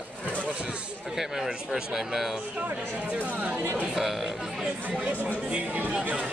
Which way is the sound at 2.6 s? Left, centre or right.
Right.